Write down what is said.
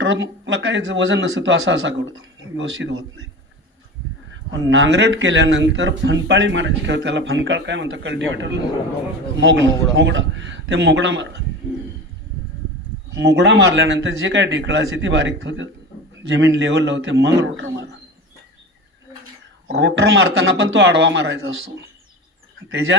रोटरला काही वजन नसतं, तो असा असा करतो, व्यवस्थित होत नाही. पण नांगरट केल्यानंतर फनपाळी मारायची किंवा त्याला फनकाळ काय म्हणतात कल्टिवेटरला, मोगडा, ते मोगडा मारा. मोगडा मारल्यानंतर जे काय ढेकळं असेल ती बारीक होते, जमीन लेवल होते. मग रोटर मारा. रोटर मारताना पण तो आडवा मारायचा असतो. त्याच्या.